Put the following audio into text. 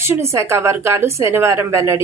రక్షణ శాఖ వర్గాలు శనివారం వెల్లడించాయి.